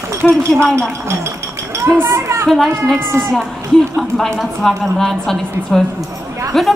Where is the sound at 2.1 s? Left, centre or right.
Right.